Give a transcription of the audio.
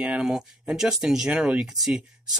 animal, and just in general, you can see